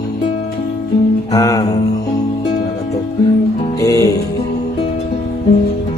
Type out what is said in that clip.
A, ketuk E.